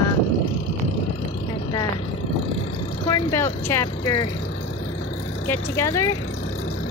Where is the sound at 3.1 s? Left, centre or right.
Centre.